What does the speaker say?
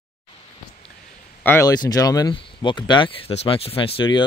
Alright, ladies and gentlemen, welcome back. This is Mike's Defense Studio.